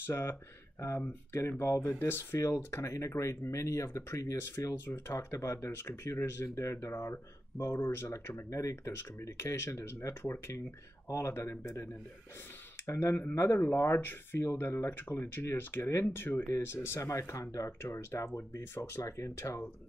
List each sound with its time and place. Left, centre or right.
0.0 s speech: left
2.5 s speech: left
12.8 s speech: left